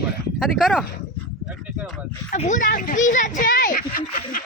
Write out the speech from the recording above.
હાથી કરો. ભૂત આ પીઝા છે.